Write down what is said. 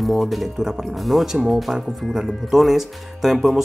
Modo de lectura para la noche, modo para configurar los botones. También podemos